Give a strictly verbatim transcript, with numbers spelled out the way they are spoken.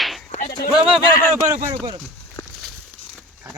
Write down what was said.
બરોબર બરોબર બરોબર બરોબર.